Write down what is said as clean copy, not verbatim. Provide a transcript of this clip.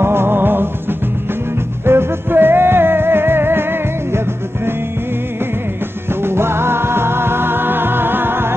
Everything, everything. So why?